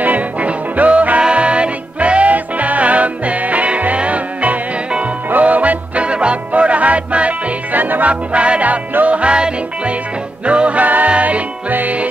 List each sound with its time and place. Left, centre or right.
0.0 s music: right